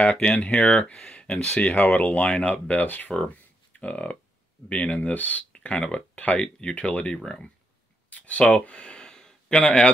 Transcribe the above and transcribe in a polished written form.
Back in here and see how it'll line up best for being in this kind of a tight utility room. So gonna add